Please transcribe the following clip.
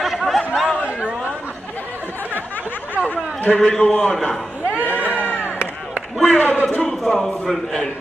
Personality, Ron. Can we go on now? Yeah. We are the 2000.